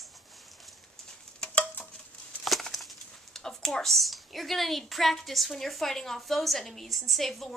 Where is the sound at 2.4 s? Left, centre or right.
Centre.